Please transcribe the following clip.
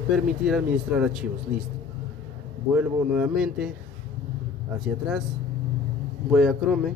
Permitir administrar archivos, listo. Vuelvo nuevamente hacia atrás, voy a Chrome.